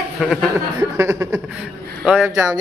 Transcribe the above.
Thôi em chào nhé.